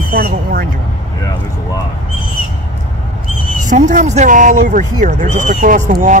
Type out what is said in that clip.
In front of the orange one. Yeah, there's a lot. Sometimes they're all over here. They're just across the water.